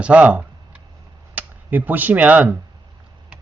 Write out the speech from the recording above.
그래서 여기 보시면.